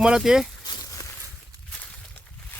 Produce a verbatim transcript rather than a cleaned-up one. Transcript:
तुम्हाला ते.